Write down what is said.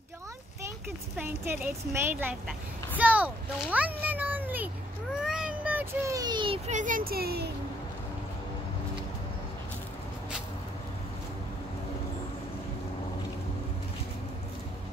Don't think it's painted, it's made like that. So, the one and only Rainbow Tree presenting.